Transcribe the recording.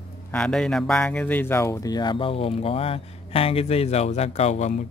Đây là ba cái dây dầu thì bao gồm có hai cái dây dầu ra cầu và một.